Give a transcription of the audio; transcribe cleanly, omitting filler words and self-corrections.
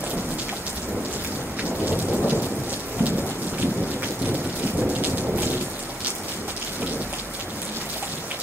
(no speech)